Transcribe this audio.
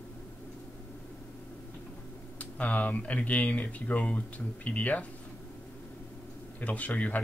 And again, if you go to the PDF, it'll show you how to